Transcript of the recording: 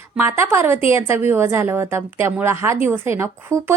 माता पार्वती यांचा विवाह झाला होता. त्यामुळं हा दिवस आहे ना खूपच.